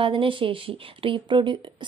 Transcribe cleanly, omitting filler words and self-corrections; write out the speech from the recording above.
ശേഷി. റീപ്രൊഡ്യൂസ്.